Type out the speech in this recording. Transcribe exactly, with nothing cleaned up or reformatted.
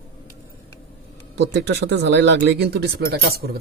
প্রত্যেকটার সাথে ঝালাই লাগলেই কিন্তু ডিসপ্লেটা কাজ করবে।